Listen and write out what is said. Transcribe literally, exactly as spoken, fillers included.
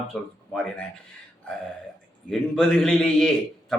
சுரத்குமார் என எண்பதுகளிலேயே.